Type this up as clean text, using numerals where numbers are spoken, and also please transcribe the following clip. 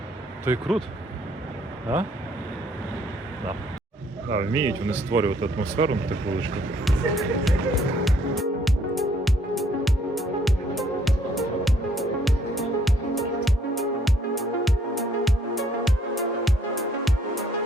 То й крут. А? Да. Да, вміють вони створювати атмосферу на тих вуличках.